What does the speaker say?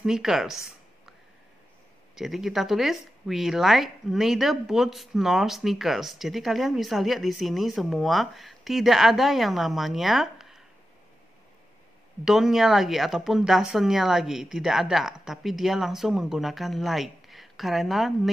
Sneakers. Jadi kita tulis we like neither boots nor sneakers. Jadi kalian bisa lihat di sini semua tidak ada yang namanya don't-nya lagi ataupun doesn't-nya lagi, tidak ada. Tapi dia langsung menggunakan like karena.